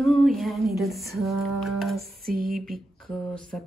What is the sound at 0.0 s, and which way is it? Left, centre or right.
Music, centre.